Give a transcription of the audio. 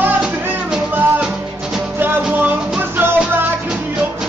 Still alive. That one was alright, 'cause he opened.